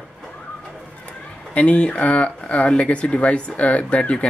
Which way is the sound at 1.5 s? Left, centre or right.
Left.